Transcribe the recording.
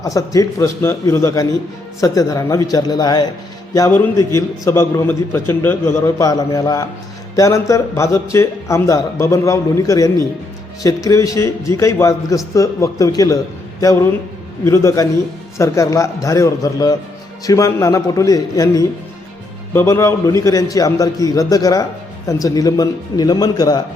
असा थेट प्रश्न विरोधकांनी सत्ताधाऱ्यांना विचारलेला आहे. यावरून देखील सभागृहामध्ये प्रचंड गदारोळ पाहायला मिळाला. त्यानंतर भाजपचे आमदार बबनराव लोणीकर यांनी शेतकऱ्याविषयी जी काही वादग्रस्त वक्तव्य केलं, त्यावरून विरोधकांनी सरकारला धारेवर धरलं. श्रीमान नाना पटोले यांनी बबनराव लोणीकर यांची आमदारकी रद्द करा, त्यांचं निलंबन करा.